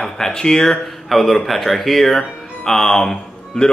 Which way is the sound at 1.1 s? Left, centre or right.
Centre.